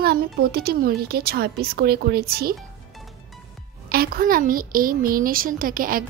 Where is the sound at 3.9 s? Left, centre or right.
Right.